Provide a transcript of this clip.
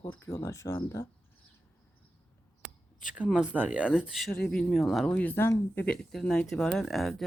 Korkuyorlar şu anda. Çıkamazlar yani, dışarıyı bilmiyorlar. O yüzden bebekliklerinden itibaren evde.